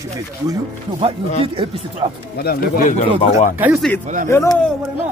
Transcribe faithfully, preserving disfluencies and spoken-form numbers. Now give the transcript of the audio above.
You, you, you, you did A P C trap. This is the number one. Can you see it? Hello, what?